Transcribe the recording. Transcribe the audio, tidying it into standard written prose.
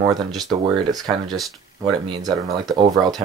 More than just the word, it's kind of just what it means. I don't know, like the overall